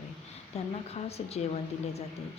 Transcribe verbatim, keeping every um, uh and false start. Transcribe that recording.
त्यांना खास जेवण दिले जाते.